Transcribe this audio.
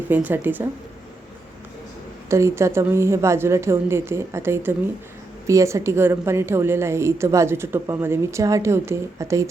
टिफिनसाठीचं. तर इथं आता मी हे बाजूला ठेवून देते. आता इथं मी पियासाठी गरम पाणी ठेवलेलं आहे. इथं बाजूच्या टोपामध्ये मी चहा ठेवते. आता इथं.